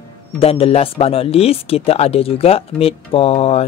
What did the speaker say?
Dan the last but not least, kita ada juga meatball.